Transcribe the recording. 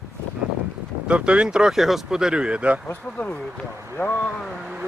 Тобто він трохи господарює, да? Господарюю, так. Да. Я